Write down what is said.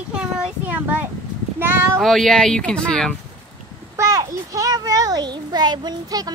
You can't really see them, but now. Oh yeah, you can see them. But you can't really, but when you take them